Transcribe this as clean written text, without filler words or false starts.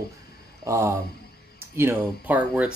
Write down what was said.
you know, part where it's